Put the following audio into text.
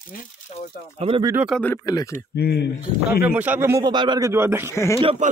हमने वीडियो कर दिली पहले की। सबके मुंह पर बार बार के जुआ देख।